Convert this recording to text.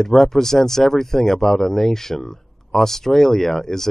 It represents everything about a nation. Australia is